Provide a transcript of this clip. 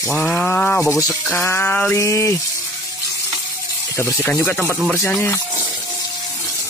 Wow, bagus sekali. Kita bersihkan juga tempat pembersihannya.